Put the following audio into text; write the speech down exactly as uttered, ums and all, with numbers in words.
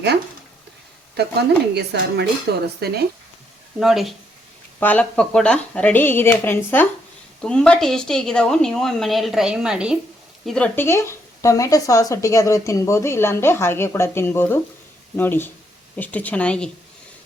ಈಗ ತಕ್ಕೊಂಡು ನಿಮಗೆ ಸರ್ವ್ ಮಾಡಿ ತೋರಿಸ್ತೇನೆ. ನೋಡಿ, ಪಾಲಕ್ ಪಕೋಡ ರೆಡಿ ಆಗಿದೆ ಫ್ರೆಂಡ್ಸ. ತುಂಬ ಟೇಸ್ಟಿ ಆಗಿದಾವು. ನೀವು ಮನೆಯಲ್ಲಿ ಟ್ರೈ ಮಾಡಿ. ಇದರೊಟ್ಟಿಗೆ ಟೊಮೆಟೊ ಸಾಸ್ ಒಟ್ಟಿಗೆ ಆದರೂ ತಿನ್ಬೋದು, ಇಲ್ಲಾಂದರೆ ಹಾಗೆ ಕೂಡ ತಿನ್ಬೋದು. ನೋಡಿ, ಎಷ್ಟು ಚೆನ್ನಾಗಿ.